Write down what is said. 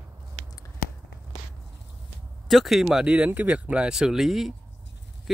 Trước khi mà đi đến cái việc là xử lý.